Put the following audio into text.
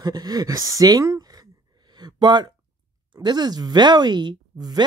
Sing? But this is very, very